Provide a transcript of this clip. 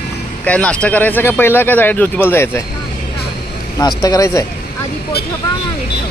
काय नाश्ता करायचा का पहिला, काय डायरेक्ट ज्योतिबाला जायचं आहे? नाश्ता करायचा आहे. आधी पोथोबा मग.